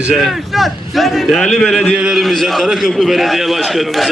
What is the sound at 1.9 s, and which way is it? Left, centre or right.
Speech, centre.